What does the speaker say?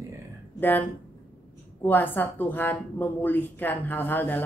Dan kuasa Tuhan memulihkan hal-hal dalam